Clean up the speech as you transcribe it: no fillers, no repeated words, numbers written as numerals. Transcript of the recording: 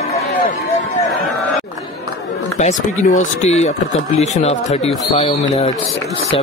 Pacific University, after completion of 35 minutes,